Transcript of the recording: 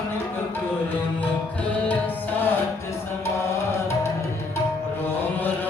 نانک گرمکھ ساچ سماوے، روم۔